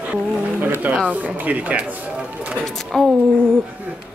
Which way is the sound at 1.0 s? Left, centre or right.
Right.